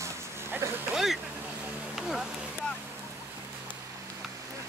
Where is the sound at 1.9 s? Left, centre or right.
Centre.